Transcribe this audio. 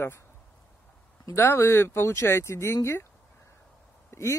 Да, вы получаете деньги и